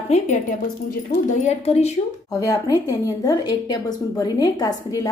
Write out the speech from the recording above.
આપણે 2 table spoon જેટલું દહીં એડ કરીશું. હવે આપણે તેની અંદર 1 ટેબલ સ્પૂન ભરીને કાશ્મીરી